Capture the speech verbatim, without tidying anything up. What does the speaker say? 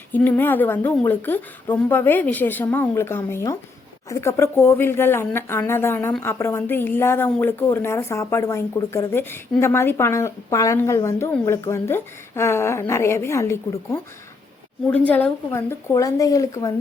இன்னுமே அது வந்து உங்களுக்கு ரொம்பவே விசேஷமாக உங்களுக்கு அமையும். அதுக்கப்புறம் கோவில்கள் அன்ன அன்னதானம், அப்புறம் வந்து இல்லாதவங்களுக்கு ஒரு நேரம் சாப்பாடு வாங்கி கொடுக்கறது, இந்த மாதிரி பண பலன்கள் வந்து உங்களுக்கு வந்து நிறையவே அள்ளி கொடுக்கும். முடிஞ்ச அளவுக்கு வந்து குழந்தைகளுக்கு வந்து.